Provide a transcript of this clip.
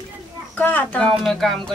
कहा त गाँव में काम।